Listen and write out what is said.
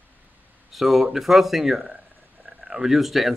So the first thing I will use the